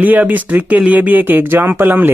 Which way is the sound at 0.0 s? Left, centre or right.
Right.